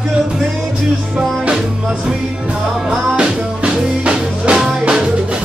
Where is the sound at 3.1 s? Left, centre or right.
Centre.